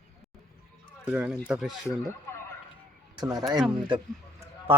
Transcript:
చూడండి ఎంత ఫ్రెష్గా ఉందో. చూస్తున్నారా ఎంత.